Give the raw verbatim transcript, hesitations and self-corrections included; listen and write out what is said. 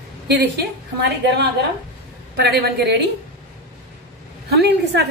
ये देखिए हमारे गर्मा गर्म पराठे बन के रेडी। हमने इनके साथ।